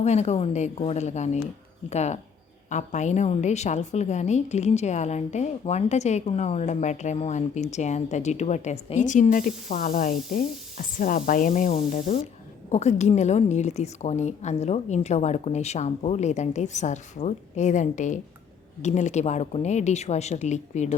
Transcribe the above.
వెనక ఉండే గోడలు కానీ ఇంకా ఆ పైన ఉండే షెల్ఫ్లు కానీ క్లీన్ చేయాలంటే వంట చేయకుండా ఉండడం బెటర్ ఏమో అనిపించే అంత జిడ్డు పట్టేస్తాయి. ఈ చిన్న టిప్ ఫాలో అయితే అస్సలు ఆ భయమే ఉండదు. ఒక గిన్నెలో నీళ్ళు తీసుకొని అందులో ఇంట్లో వాడుకునే షాంపూ లేదంటే సర్ఫ్ లేదంటే గిన్నెలకి వాడుకునే dish washer liquid.